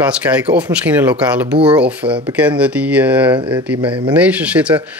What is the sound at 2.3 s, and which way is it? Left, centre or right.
Speech, centre.